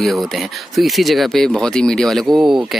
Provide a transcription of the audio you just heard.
होते हैं। तो इसी जगह पे बहुत ही मीडिया वाले को।